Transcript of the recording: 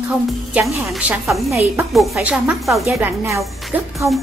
Không, chẳng hạn sản phẩm này bắt buộc phải ra mắt vào giai đoạn nào, gấp không?